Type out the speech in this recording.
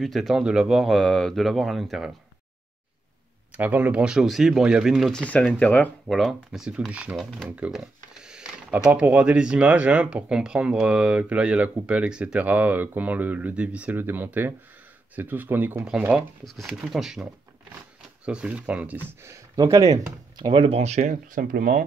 But étant de l'avoir à l'intérieur. Avant de le brancher aussi, bon, il y avait une notice à l'intérieur, voilà, mais c'est tout du chinois, donc bon. À part pour regarder les images, hein, pour comprendre que là, il y a la coupelle, etc., comment le dévisser, le démonter. C'est tout ce qu'on y comprendra, parce que c'est tout en chinois. Ça, c'est juste pour la notice. Donc allez, on va le brancher, tout simplement.